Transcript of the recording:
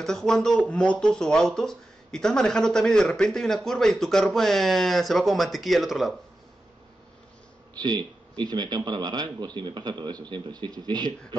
Estás jugando motos o autos y estás manejando también y de repente hay una curva y tu carro pues se va como mantequilla al otro lado. Sí, y se me caen para barrancos y me pasa todo eso siempre, sí.